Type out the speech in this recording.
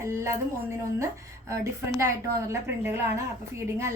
എല്ലാതും ഒന്നിനൊന്ന് ഡിഫറെന്റ് ആയിട്ട് വന്നിട്ടുള്ള പ്രിന്റുകളാണ്. അപ്പോൾ ഫീഡിങ്.